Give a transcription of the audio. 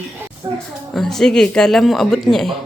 Ah, sige, kala mo abot niya eh.